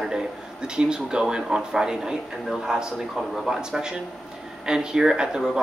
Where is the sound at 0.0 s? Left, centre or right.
Centre.